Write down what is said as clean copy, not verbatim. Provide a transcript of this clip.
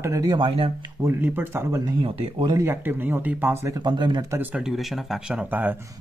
Quaternary amine है वो lipid soluble नहीं होती, ओरली एक्टिव नहीं होती, 5 से लेकर 15 मिनट तक इसका duration of action होता है।